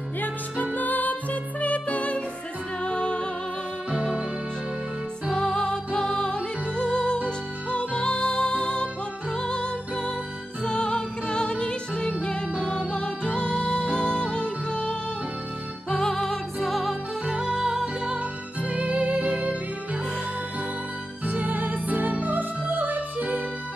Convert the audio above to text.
Jak špatná před světem se zdáš. Svatá Nituš, o má patronko, zachráníš-li mě, máma Donko, pak za to ráda slíbím já, že se už polepším.